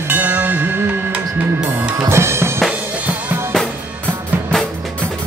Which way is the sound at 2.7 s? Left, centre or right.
Centre.